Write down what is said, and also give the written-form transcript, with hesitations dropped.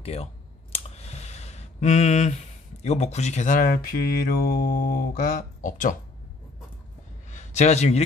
볼게요. 이거 뭐 굳이 계산할 필요가 없죠. 제가 지금.